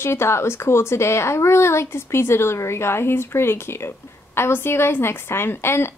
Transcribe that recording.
You thought was cool today. I really like this pizza delivery guy. He's pretty cute. I will see you guys next time. And